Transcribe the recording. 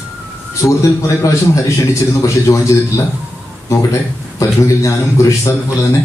സുഹൃത്തിൽ കുറെ പ്രാവശ്യം ഹരി ക്ഷണിച്ചിരുന്നു, പക്ഷെ ജോയിൻ ചെയ്തിട്ടില്ല. നോക്കട്ടെ, പറ്റുമെങ്കിൽ ഞാനും ഖുറേഷി സാറിനെ പോലെ തന്നെ.